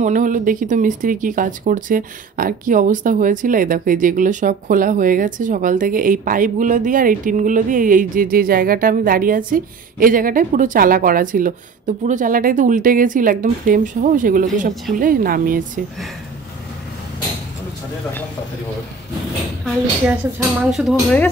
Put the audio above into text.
মনে হলো দেখি তো মিস্ত্রি কি কাজ করছে আর কি অবস্থা হয়েছিল। এই দেখো, এই যেগুলো সব খোলা হয়ে গেছে সকাল থেকে, এই পাইপগুলো দিয়ে আর এই টিনগুলো দিয়ে এই যে যে জায়গাটা আমি দাঁড়িয়ে আছি এই জায়গাটায় পুরো চালা করা ছিল, তো পুরো চালাটাই তো উল্টে গেছিলো একদম ফ্রেম সহ, সেগুলোকে সব খুলে নামিয়েছে। আলু পেঁয়াজ সব মাংস ধোয়া হয়ে গেছে।